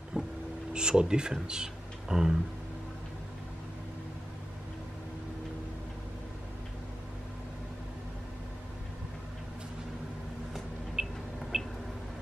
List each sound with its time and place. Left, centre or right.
0.2 s vehicle: centre
0.7 s speech: centre
11.0 s a sound: centre